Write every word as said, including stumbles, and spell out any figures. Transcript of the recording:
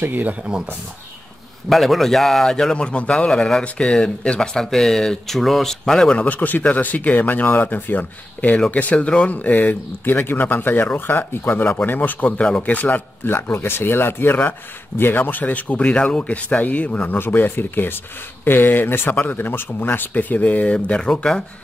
Seguir montando. Vale, bueno, ya, ya lo hemos montado, la verdad es que es bastante chulo. Vale, bueno, dos cositas así que me han llamado la atención. Eh, lo que es el dron, eh, tiene aquí una pantalla roja y cuando la ponemos contra lo que es la, la, lo que sería la tierra, llegamos a descubrir algo que está ahí. Bueno, no os voy a decir qué es. Eh, en esta parte tenemos como una especie de, de roca.